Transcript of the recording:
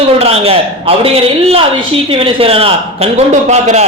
கொள்றாங்க அப்படிங்கிற எல்லா விஷயத்தையும் என்ன செய்யறானா கண் கொண்டு பார்க்கிறார்.